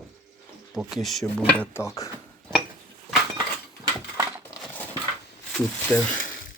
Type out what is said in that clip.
Поки що буде так. Тут теж.